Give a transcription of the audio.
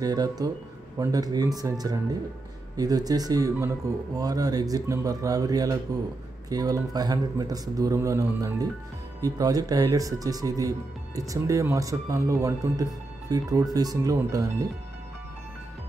రేరాతో wonder Greens venture అండి. ఇది వచ్చేసి మనకు ORR exit number రావిర్యాలకు కేవలం 500 మీటర్స్ దూరంలోనే ఉందండి. ఈ ప్రాజెక్ట్ హైలైట్స్ వచ్చేసి ఇది హెచ్ఎండిఏ మాస్టర్ ప్లాన్లో 120 ఫీట్ రోడ్ ఫేసింగ్లో ఉంటుందండి.